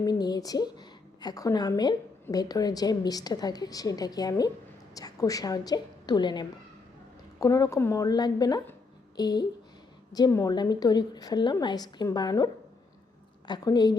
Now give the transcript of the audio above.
আমি নিয়েছি। এখন আমের ভেতরে যে বীজটা থাকে সেটাকে আমি চাকুর সাহায্যে তুলে নেব। কোনো রকম মল লাগবে না। এই যে মল আমি তৈরি করে ফেললাম আইসক্রিম বানানোর। এখন এই।